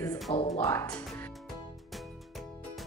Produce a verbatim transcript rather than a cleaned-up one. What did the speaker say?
Is a lot.